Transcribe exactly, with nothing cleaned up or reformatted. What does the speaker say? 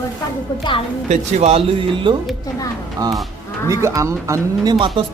తెచ్చి వాళ్ళు ఇల్లు ఇస్తున్నారు. ఆ, నీకు అన్- అన్ని మత.